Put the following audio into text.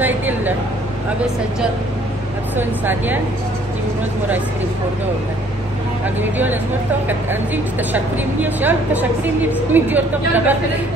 دل آبه سجاد افسون سعدیه امروز مو را آیسکریم خورده آورده. اگه ویدیو از مو ره توخ کد، امزی تشکری منی، شال تشکری منی، ویدیو ره توخ کد.